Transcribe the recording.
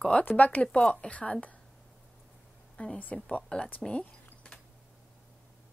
נדבק לי פה אחד, אני אשים פה על עצמי.